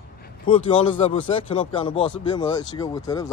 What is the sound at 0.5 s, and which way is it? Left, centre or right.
Speech, centre.